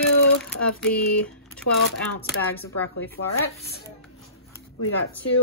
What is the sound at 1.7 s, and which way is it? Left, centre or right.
Speech, left.